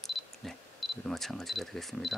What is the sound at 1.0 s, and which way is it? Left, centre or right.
Speech, centre.